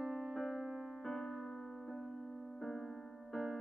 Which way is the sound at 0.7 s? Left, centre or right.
Centre.